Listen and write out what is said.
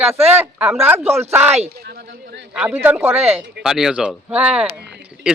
কাছে আমরা জল চাই, আবেদন করে। পানীয় জল। হ্যাঁ।